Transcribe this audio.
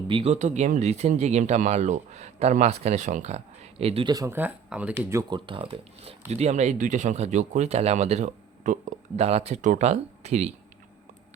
বিগত game, recent যে গেমটা মারলো তার মাঝখানের সংখ্যা, এই দুইটা সংখ্যা আমাদেরকে যোগ করতে হবে। যদি আমরা এই দুইটা সংখ্যা যোগ করি, তাহলে আমাদের দাঁড়াচ্ছে টোটাল 3।